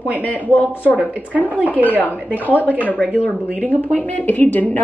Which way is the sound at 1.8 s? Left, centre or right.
Left.